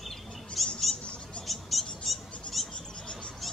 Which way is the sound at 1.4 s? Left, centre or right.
Centre.